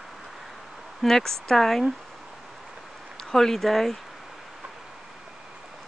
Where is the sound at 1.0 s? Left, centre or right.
Centre.